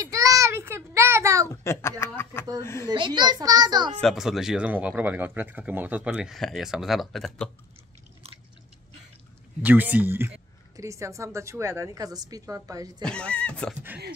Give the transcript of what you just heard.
Drevi se predal. Ja, ker to ležijo vse povsod. Vse povsod ležijo, zdaj bomo pa probali ga odpreti, kako bomo to odprli. Jaz sem zvedal, glejte to. Juicy. Kristjan, sam da čuje, da je nekaj za spit not, pa je že cel mast.